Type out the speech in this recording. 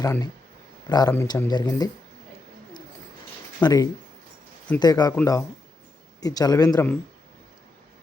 ప్రారంభించడం జరిగింది. మరి అంతేకాకుండా ఈ చలవేంద్రం.